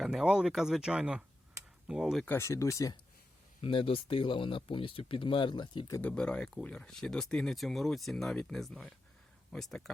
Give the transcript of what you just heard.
Не Алвіка, звичайно. Ну, Алвіка ще досі не достигла, вона повністю підмерзла, тільки добирає колір. Ще достигне в цьому році, навіть не знаю. Ось така.